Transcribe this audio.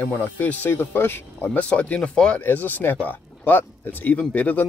And when I first see the fish, I misidentify it as a snapper, but it's even better than